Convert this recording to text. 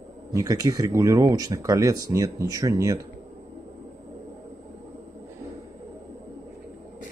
Никаких регулировочных колец нет, ничего нет.